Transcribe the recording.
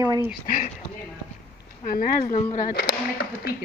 Nema ništa. A ne znam, brate. Neke patike.